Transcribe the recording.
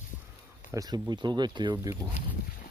А если будет ругать, то я убегу.